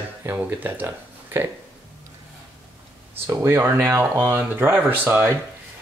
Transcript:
And we'll get that done. Okay. So we are now on the driver's side.